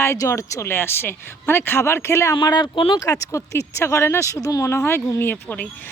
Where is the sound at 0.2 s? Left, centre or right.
Left.